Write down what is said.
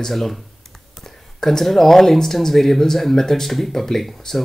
This alone. Consider all instance variables and methods to be public. So